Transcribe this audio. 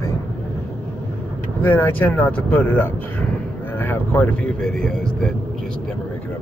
Then I tend not to put it up. And I have quite a few videos that just never make it up.